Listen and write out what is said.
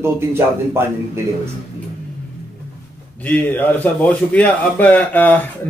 2, 3, 4 दिन, 5 दिन डिले हो सकती है। जी आरिफ साहब, बहुत शुक्रिया। अब।